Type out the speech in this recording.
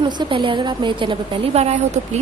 उससे पहले अगर आप मेरे चैनल पर पहली बार आए हो तो प्लीज़।